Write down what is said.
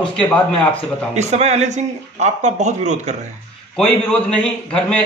उसके बाद मैं आपसे बताऊंगा। इस समय अनिल सिंह आपका बहुत विरोध कर रहे हैं। कोई विरोध नहीं, घर में।